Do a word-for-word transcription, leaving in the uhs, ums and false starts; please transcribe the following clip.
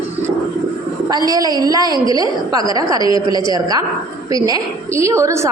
മല്ലിയില ഇല്ല എങ്കിൽ പകരം കറിവേപ്പില ചേർക്കാം. പിന്നെ ഈ ഒരു